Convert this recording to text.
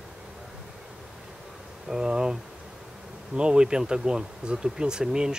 Новый Пентагон затупился меньше.